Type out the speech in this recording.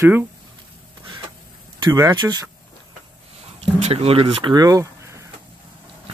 Two matches. Take a look at this grill.